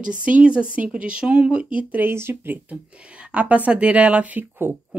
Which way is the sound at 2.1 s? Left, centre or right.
Right.